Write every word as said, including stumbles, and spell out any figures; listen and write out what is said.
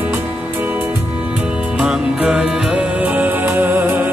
Μ' αγκαλιά.